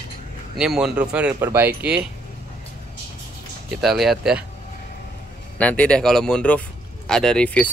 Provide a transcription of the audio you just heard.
Ini moonroofnya udah diperbaiki. Kita lihat ya. Nanti deh kalau moonroof ada review.